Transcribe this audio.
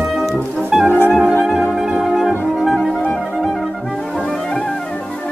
(no speech)